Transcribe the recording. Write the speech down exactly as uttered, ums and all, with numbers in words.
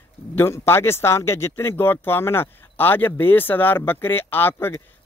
पाकिस्तान के जितने goat farm है ना, आज बीस हज़ार बकरे आप।